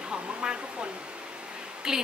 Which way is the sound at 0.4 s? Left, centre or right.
Right.